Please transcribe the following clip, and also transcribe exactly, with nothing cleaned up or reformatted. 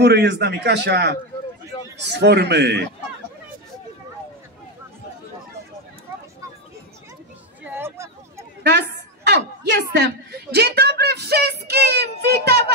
Góry jest z nami Kasia z Formy. Raz, o, jestem. Dzień dobry wszystkim! Witam.